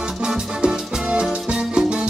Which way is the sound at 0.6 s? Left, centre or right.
Centre.